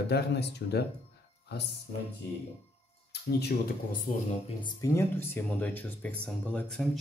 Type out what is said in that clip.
Благодарностью, да, Асмодею. Ничего такого сложного, в принципе, нету. Всем удачи, успех, с вами был Александр.